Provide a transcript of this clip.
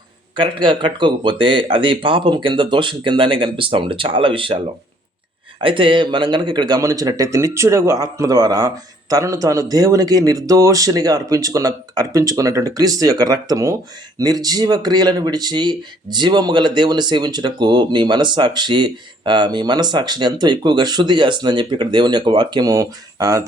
కరెక్ట్గా కట్టుకోకపోతే అది పాపం కింద, దోషం కిందనే కనిపిస్తూ ఉంటుంది చాలా విషయాల్లో. అయితే మనం కనుక ఇక్కడ గమనించినట్టయితే నిత్యుడగు ఆత్మ ద్వారా తనను తాను దేవునికి నిర్దోషినిగా అర్పించుకున్నటువంటి క్రీస్తు యొక్క రక్తము నిర్జీవ క్రియలను విడిచి జీవము గల దేవుని సేవించుటకు మీ మనస్సాక్షిని ఎంతో ఎక్కువగా శుద్ధి చేస్తుందని చెప్పి ఇక్కడ దేవుని యొక్క వాక్యము.